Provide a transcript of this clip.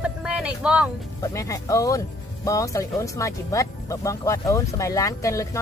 ពិតមែនអីបង? ពិតមែនហើយអូន បងស្រឡាញ់អូនស្មើជីវិត បើបងក្បត់អូនសម័យឡានកិនលើខ្នង។